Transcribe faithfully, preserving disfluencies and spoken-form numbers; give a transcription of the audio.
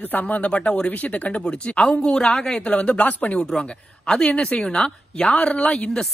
சம்பந்தப்பட்ட ஒரு விஷயத்தை கண்டுபிடிச்சு அவங்க ஒரு ஆகாயத்துல வந்து பிளாஸ்ட் பண்ணி விட்டுருவாங்க. அது என்ன செய்யும்னா, யாரெல்லாம் இந்த